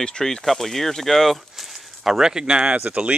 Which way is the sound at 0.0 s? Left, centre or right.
Centre.